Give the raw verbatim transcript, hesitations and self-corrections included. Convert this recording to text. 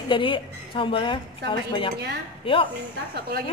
Jadi sambalnya Sama harus banyak. Ininya, Yuk. Minta satu lagi.